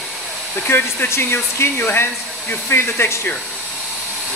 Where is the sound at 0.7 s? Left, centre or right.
Left.